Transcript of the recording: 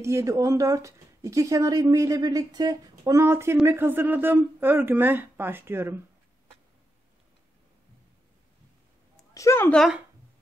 7, 14, iki kenar ilmeği ile birlikte 16 ilmek hazırladım. Örgüme başlıyorum. Şu anda